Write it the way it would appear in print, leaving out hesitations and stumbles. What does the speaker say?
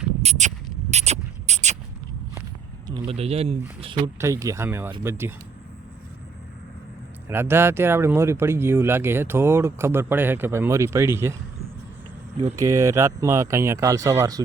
બધા જાય શૂટ થઈ ગઈ સામે વાળી બધી. રાધા અત્યારે આપણે મોરી પડી ગઈ એવું લાગે છે, થોડુંક ખબર પડે છે કે ભાઈ મોરી પડી છે. જો કે રાતમાં કંઈ કાલ સવાર સુધી.